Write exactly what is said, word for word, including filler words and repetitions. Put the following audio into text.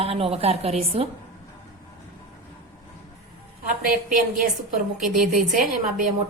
આનો વઘાર કરીશું. આપણે એક પેન ગેસ ઉપર મૂકી દીધી છે, એમાં બે મોટા.